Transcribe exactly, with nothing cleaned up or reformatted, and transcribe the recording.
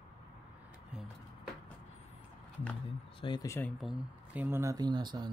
Ayan. Natin. So ito siya yung phone. Tingnan mo natin yung nasa ano.